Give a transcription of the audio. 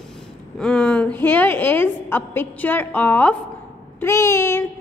Here is a picture of train.